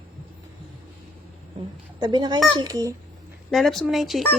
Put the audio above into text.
Tabi na kayo, Chiki. Lalabs mo na yung Chiki.